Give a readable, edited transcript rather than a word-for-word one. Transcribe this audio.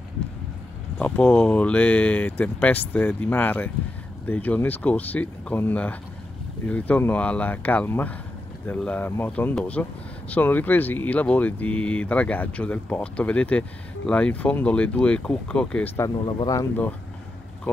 Dopo le tempeste di mare dei giorni scorsi, con il ritorno alla calma del moto ondoso, sono ripresi i lavori di dragaggio del porto. Vedete là in fondo le due cucco che stanno lavorando.